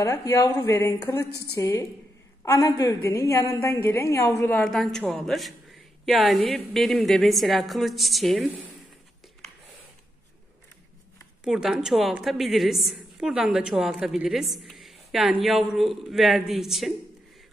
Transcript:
Yavru veren kılıç çiçeği ana gövdenin yanından gelen yavrulardan çoğalır. Yani benim de mesela kılıç çiçeğim buradan çoğaltabiliriz. Buradan da çoğaltabiliriz. Yani yavru verdiği için.